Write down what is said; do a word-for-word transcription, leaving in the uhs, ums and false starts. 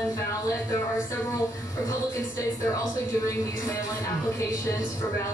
Ballot. There are several Republican states that are also doing these mail-in applications for ballots.